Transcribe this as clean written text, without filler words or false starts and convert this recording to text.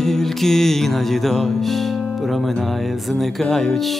Тільки іноді дощ проминає, зникаючи.